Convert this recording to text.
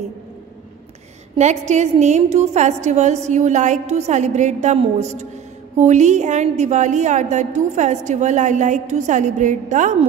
Next is name two festivals you like to celebrate the most. Holi and Diwali are the two festivals I like to celebrate the